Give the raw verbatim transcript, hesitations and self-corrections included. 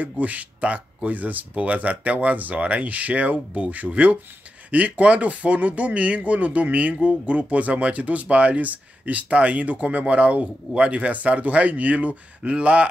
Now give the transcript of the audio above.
Degustar coisas boas até umas horas, encher o bucho, viu? E quando for no domingo, no domingo, o grupo Os Amantes dos Bailes está indo comemorar o, o aniversário do Rei Nilo lá.